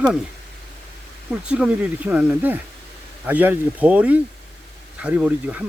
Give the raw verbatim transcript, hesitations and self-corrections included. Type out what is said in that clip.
찌거미, 꿀찌거미를 이렇게 놨는데, 아, 이 안에 지금 벌이, 자리벌이 지금 한